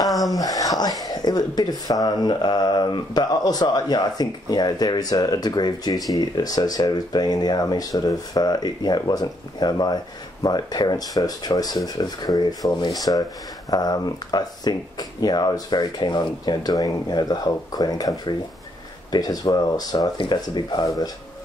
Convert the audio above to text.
It was a bit of fun, but also, I think there is a degree of duty associated with being in the army. Sort of, it wasn't my parents' first choice of career for me. So I think I was very keen on doing the whole Queen and Country bit as well. So I think that's a big part of it.